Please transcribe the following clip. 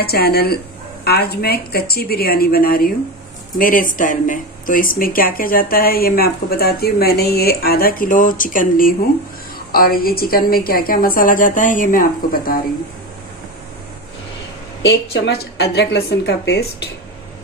Channel. आज मैं कच्ची बिरयानी बना रही हूँ मेरे स्टाइल में। तो इसमें क्या क्या जाता है ये मैं आपको बताती हूँ। मैंने ये आधा किलो चिकन ली हूँ और ये चिकन में क्या क्या मसाला जाता है ये मैं आपको बता रही हूँ। 1 चम्मच अदरक लहसुन का पेस्ट,